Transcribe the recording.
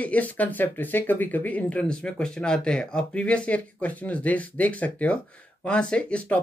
इस कंसेप्ट से कभी कभी एंट्रेंस में क्वेश्चन आते हैं। आप प्रीवियस ईयर के क्वेश्चन देख सकते हो, वहां से इस टॉपिक।